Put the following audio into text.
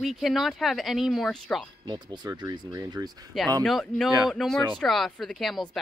We cannot have any more straw. Multiple surgeries and re-injuries. Yeah, no more straw for the camel's back.